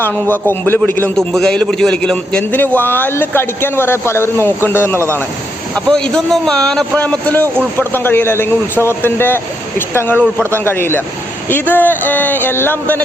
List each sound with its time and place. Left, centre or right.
0.0 s a sound: left
1.1 s a man's voice: centre
2.4 s speech: left
5.7 s a man's voice: centre; by 10.2 s left
10.3 s speech: right
10.6 s speech: left
11.7 s a sound: left